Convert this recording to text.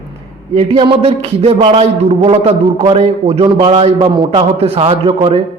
এটি আমাদের খিদে বাড়ায়, দুর্বলতা দূর করে, ওজন বাড়ায় বা মোটা হতে সাহায্য করে।